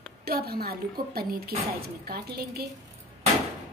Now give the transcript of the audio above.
तो अब हम आलू को पनीर की साइज में काट लेंगे।